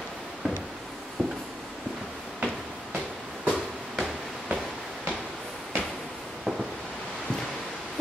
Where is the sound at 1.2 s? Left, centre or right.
Centre.